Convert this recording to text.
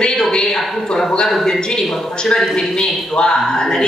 Credo che appunto l'avvocato Biagini, quando faceva riferimento alla